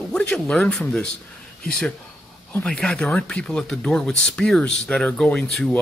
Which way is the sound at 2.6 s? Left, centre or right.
Centre.